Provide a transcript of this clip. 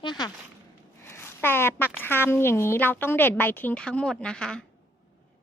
เนี่ยค่ะ แต่ปักชำอย่างนี้เราต้องเด็ดใบทิ้งทั้งหมดนะคะ